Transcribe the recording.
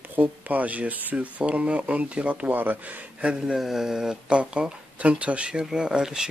Propage sous forme ondulatoire. هذه الطاقة تنتشر على شكل.